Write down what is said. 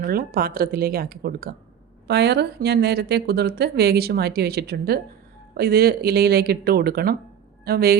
പാത്രത്തിലേക്ക് ആക്കി കൊടുക്കാം. പയർ ഞാൻ നേരത്തെ കുതിർത്ത് വേവിച്ച് മാറ്റി വെച്ചിട്ടുണ്ട്. ഇത് ഇലയിലേക്ക് ഇട്ട് കൊടുക്കണം.